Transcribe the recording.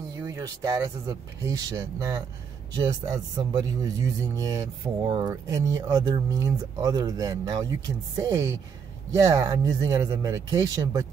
You your status as a patient, not just as somebody who is using it for any other means other than. Now you can say, yeah, I'm using it as a medication, but